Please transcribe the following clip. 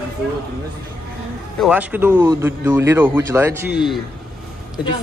Eu acho que do Little Hood lá é de.